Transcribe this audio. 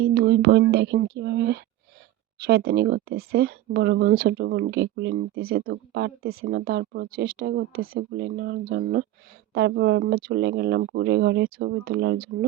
দুই বোন দেখেন কিভাবে শয়তানি করতেছে, বড় বোন ছোট বোনকে কুলে নিতেছে, তো পারতেছে না, তারপর চেষ্টা করতেছে কুলে নেওয়ার জন্য। তারপর আমরা চলে গেলাম কুড়ে ঘরে ছবি তোলার জন্য।